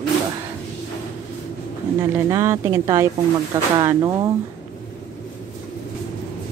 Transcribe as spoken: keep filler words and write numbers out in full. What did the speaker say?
Ano na, tingin tayo kung magkakano.